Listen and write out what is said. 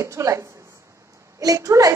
Electrolysis.